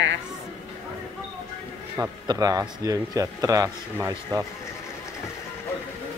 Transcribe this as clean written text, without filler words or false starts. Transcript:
It's not trash, យើងជា trash my stuff.